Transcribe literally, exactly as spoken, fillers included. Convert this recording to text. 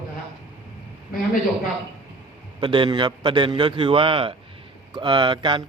นะฮะ ไม่งั้นไม่จบครับ ประเด็นครับประเด็นก็คือว่า เอ่อการ